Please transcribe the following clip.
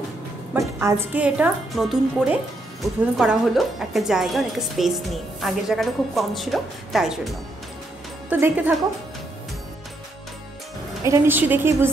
But আজকে এটা নতুন করে উদ্বোধন করা হলো একটা জায়গা, অনেকটা স্পেস নিয়ে। আগের জায়গাটা খুব কম ছিল, তাই জন্য। তো দেখতে থাকো, এটা নিশ্চয়ই দেখেই বুঝতে।